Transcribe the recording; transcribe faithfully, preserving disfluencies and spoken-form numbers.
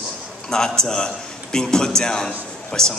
Not uh, being put down by some.